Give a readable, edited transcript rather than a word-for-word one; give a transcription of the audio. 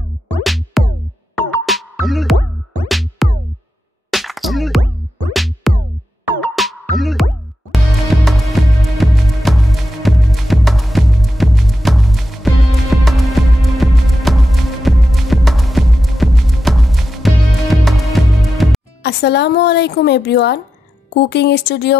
আসসালামু আলাইকুম everyone, cooking studio.